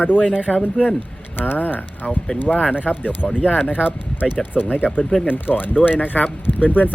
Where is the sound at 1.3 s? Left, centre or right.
Left.